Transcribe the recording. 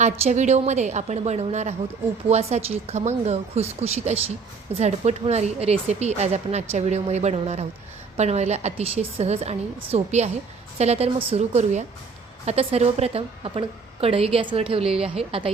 आजच्या व्हिडिओमध्ये आपण बनवणार आहोत उपवासाची खमंग खुसखुशीत अशी झटपट होणारी रेसिपी आज आपण आजच्या व्हिडिओमध्ये बनवणार आहोत. बनवायला अतिशय सहज आणि सोपी आहे. चला तर मग सुरू करूया. आता सर्वप्रथम आपण कढई गॅसवर ठेवलेली आहे. आता.